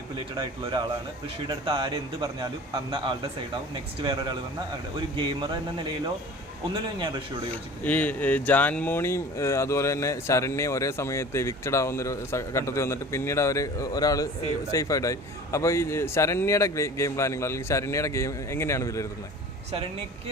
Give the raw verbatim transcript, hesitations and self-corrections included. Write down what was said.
Manipulated ആയിട്ടുള്ള ഒരാളാണ്. ഋഷിയുടെ അടുത്ത് ആരെന്ത് പറഞ്ഞാലും അന്ന് ആളുടെ സൈഡാവും. നെക്സ്റ്റ് വേറെ ഒരാൾ വന്നാൽ ആളുടെ ഒരു ഗെയിമർ എന്ന നിലയിലോ ഒന്നിനും ഞാൻ ഋഷിയോട് യോജിക്കുന്നു. ഈ ഏ, ജാൻമോണിയും ഏ, അതുപോലെ തന്നെ ശരണ്യയും ഒരേ സമയത്ത് എവിക്റ്റഡ് ആവുന്നൊരു സ- ഘട്ടത്തിൽ വന്നിട്ട് പിന്നീട് അവർ ഒരാൾ സേഫ് ആയിട്ടായി. അപ്പോൾ ഈ ശരണ്യയുടെ ഗെയിം പ്ലാനിങ് അല്ലെങ്കിൽ ശരണ്യയുടെ ഗെയിം എങ്ങനെയാണ് വിലയിരുത്തുന്നത്? ശരണ്യക്ക്.